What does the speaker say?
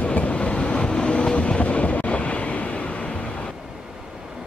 (no speech)